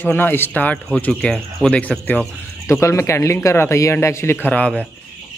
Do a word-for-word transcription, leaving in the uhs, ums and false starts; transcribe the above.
होना स्टार्ट हो चुके हैं, वो देख सकते हो आप। तो कल मैं कैंडलिंग कर रहा था, ये अंडा एक्चुअली ख़राब है।